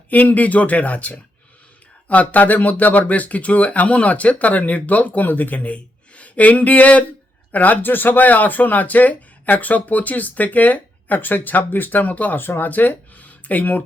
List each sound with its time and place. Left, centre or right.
0.1 s speech: left
12.4 s speech: left